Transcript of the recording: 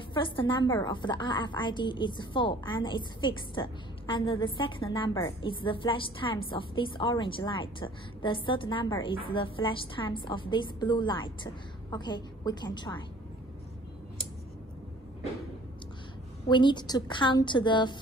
First number of the RFID is 4 and it's fixed. And the second number is the flash times of this orange light. The third number is the flash times of this blue light. Okay, we can try. We need to count the